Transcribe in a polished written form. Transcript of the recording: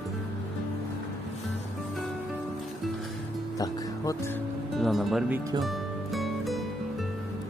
Так, вот зона барбекю.